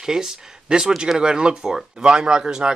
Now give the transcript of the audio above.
case, this is what you're going to go ahead and look for. The volume rocker is not